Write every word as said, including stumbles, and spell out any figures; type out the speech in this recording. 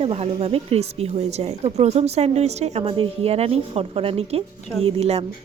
ভালোভাবে ক্রিস্পি হয়ে যায়। তো প্রথম স্যান্ডউইচটাই আমাদের হিয়ারানি ফরফরানিকে দিয়ে দিলাম।